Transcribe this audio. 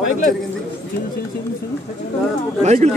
జరిగింది. దాదాపు.